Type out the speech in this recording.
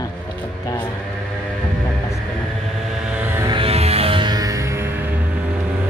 Kapag ka magpapasko na.